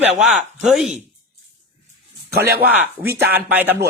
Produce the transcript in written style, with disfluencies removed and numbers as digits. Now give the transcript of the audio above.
แบบว่า เฮ้ย เขาเรียกว่าวิจารณ์ไปตำรวจ